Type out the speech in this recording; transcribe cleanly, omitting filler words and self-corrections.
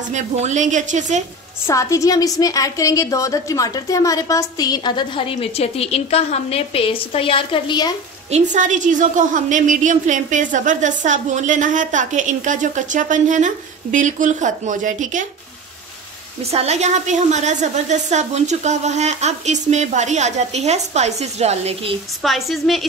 में भून लेंगे अच्छे से। साथ ही जी हम इसमें ऐड करेंगे 2 अदद टमाटर थे हमारे पास, 3 अदद हरी मिर्चें थी, इनका हमने पेस्ट तैयार कर लिया है। इन सारी चीज़ों को हमने मीडियम फ्लेम पे ज़बरदस्त सा भून लेना है ताकि इनका जो कच्चापन है ना बिल्कुल ख़त्म हो जाए, ठीक है। मसाला यहाँ पे हमारा ज़बरदस्त सा भुन चुका हुआ है। अब इसमें बारी आ जाती है स्पाइसेस डालने की। स्पाइसेस में।